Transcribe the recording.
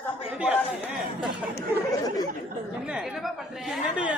என்ன? என்னப்பா பண்ற? என்னடி?